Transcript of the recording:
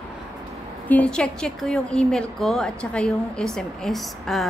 Tine-check-check ko yung email ko at saka yung SMS.